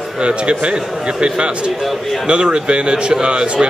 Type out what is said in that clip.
to get paid fast. Another advantage is we